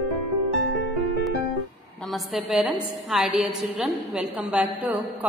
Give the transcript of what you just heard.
Namaste parents, hi dear children, welcome back to.